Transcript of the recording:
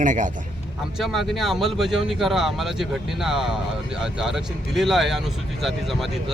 नाही का आता? आमच्या मागणी अंमलबजावणी करा. आम्हाला जे घटनेनं आरक्षण दिलेलं आहे अनुसूचित जाती जमातीचं.